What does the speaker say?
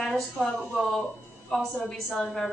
Diners Club will also be selling beverages.